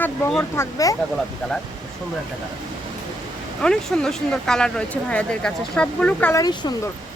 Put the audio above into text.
হাত বহর থাকবে। এটা গোলাপি কালার, খুব সুন্দর একটা কালার। অনেক সুন্দর সুন্দর কালার রয়েছে ভাইয়াদের কাছে, সবগুলো কালারই সুন্দর।